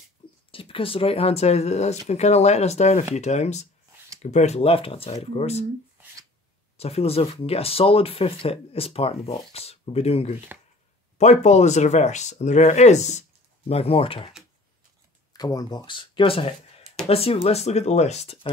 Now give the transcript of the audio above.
Just because the right-hand side, that's been kind of letting us down a few times. Compared to the left-hand side, of course. So I feel as if we can get a solid fifth hit this part in the box, we'll be doing good. Poipole is the reverse, and the rare is Magmortar. Come on, box. Give us a hit. Let's see. Let's look at the list.